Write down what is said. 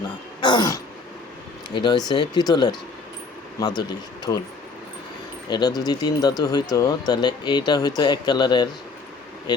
না। এটা হচ্ছে পিতলের মাদুলি ঠোল। এটা যদি তিন ধাতু হইতো তাহলে এইটা হইতো এক কালারের।